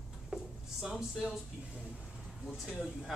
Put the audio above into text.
Some salespeople will tell you how.